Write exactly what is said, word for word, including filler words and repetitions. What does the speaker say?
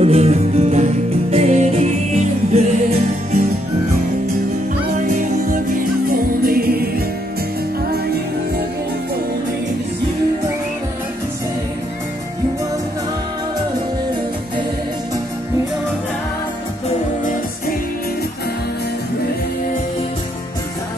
Like Betty and Drake. Are you looking for me? Are you looking for me? 'Cause you don't have to say you are not a little fish. We don't have to go upstream to find a bridge.